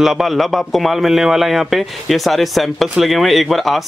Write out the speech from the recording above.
लबालब आपको माल मिलने वाला है यहाँ पे। ये सारे सैंपल्स लगे हुए हैं, एक बार आ